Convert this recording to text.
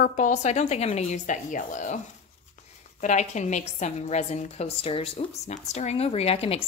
Purple, so I don't think I'm gonna use that yellow, but I can make some resin coasters. Oops, not stirring over you. I can make